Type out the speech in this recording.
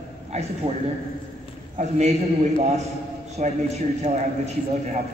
I supported her. I was amazed at her weight loss, so I made sure to tell her how good she looked and how